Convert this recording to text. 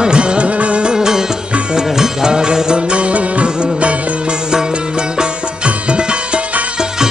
آهيان، پر يار رنو آهيان.